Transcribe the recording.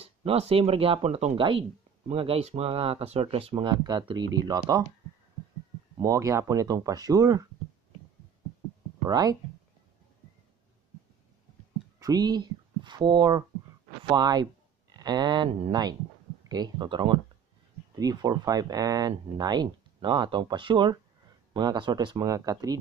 No, same ra gihapon atong guide, mga guys, mga kaswertres, mga ka 3D Lotto. Mo gihapon itong pa-sure. Right? 3, 4, 5, and 9. Okay, so tarongon. 3, 4, 5, and 9. No, atong pa-sure, mga kaswertres, mga ka 3D.